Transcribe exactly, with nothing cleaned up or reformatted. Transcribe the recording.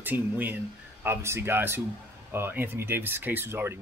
Team win. Obviously, guys who, uh, Anthony Davis' case, who's already